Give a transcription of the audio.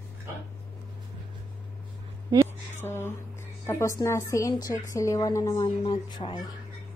So, tapos na si Inchik, si Liwa na naman mag-try.